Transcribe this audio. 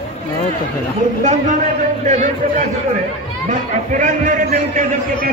ବହୁତ ହେଲା। ପୂର୍ବାହ୍ନରେ ଯେଉଁ ତେଜ ପ୍ରକାଶ କରେ ବା ଅପରାହ୍ନରେ ଯେଉଁ ତେଜ ପ୍ରକାଶ।